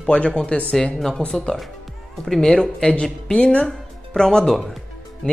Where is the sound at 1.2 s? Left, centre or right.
Left.